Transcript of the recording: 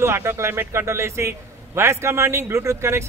Auto climate control AC, voice commanding, Bluetooth connection.